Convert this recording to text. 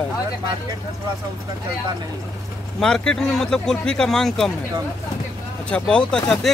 Market है थोड़ा सा उसका चलता नहीं है। मार्केट में मतलब कुल्फी का मांग कम है। कम। अच्छा, बहुत अच्छा। देख।